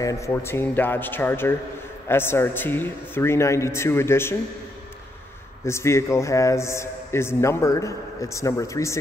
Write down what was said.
2014 Dodge Charger SRT 392 edition. This vehicle is numbered. It's number